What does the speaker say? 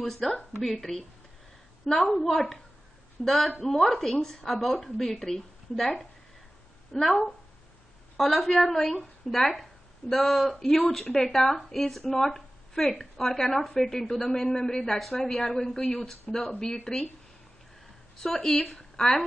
Use the B tree. Now what the more things about B tree, that now all of you are knowing that the huge data is not fit or cannot fit into the main memory. That's why we are going to use the B tree. So if I am